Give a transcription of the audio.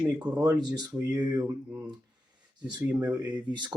Король зі своїми військовими.